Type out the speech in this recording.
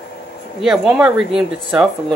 Yeah, Walmart redeemed itself a little.